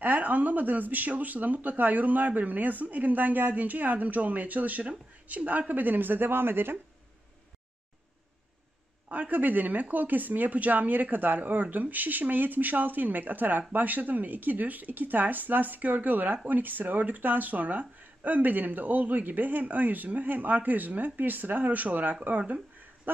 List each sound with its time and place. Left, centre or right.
0.0 s speech: right
9.1 s speech: right